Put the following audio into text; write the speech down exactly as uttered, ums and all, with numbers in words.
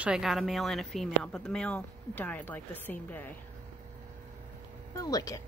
I got a male and a female, but the male died like the same day. I'll lick it.